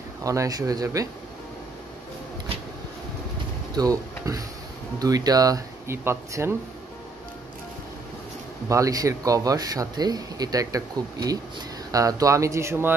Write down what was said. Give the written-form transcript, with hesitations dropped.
অনায়াসে হয়ে যাবে। তো দুইটা ই পাচ্ছেন বালিশের কভার সাথে, এটা একটা খুব ই। তো আমি যে সময়